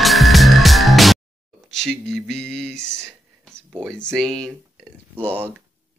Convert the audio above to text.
Chiggy Bees, it's boy Zane and vlog.